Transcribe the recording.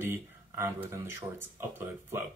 And within the Shorts upload flow.